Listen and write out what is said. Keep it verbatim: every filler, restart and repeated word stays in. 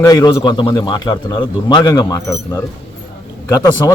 ఈరోజు కొంతమంది మాట్లాడుతున్నారు, దుర్మార్గంగా మాట్లాడుతున్నారు. గత సంవత్సరం.